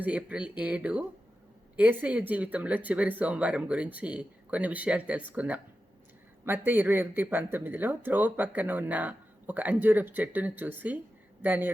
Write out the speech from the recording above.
April 7 యేసయ్య జీవితంలో చివరి సోమవారం గురించి కొన్ని విషయాలు తెలుసుకుందాం. మత్తయి 21:19లో త్రోవ పక్కన ఉన్న ఒక అంజూరపు చెట్టును చూసి దాని